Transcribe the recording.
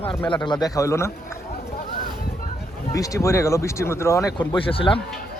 আর মেলা টেলা দেখা হইলো না, বৃষ্টি পড়ে গেল, বৃষ্টির মধ্যে অনেকক্ষণ বসেছিলাম।